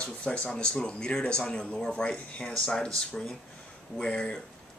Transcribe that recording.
Reflects on this little meter that's on your lower right hand side of the screen, where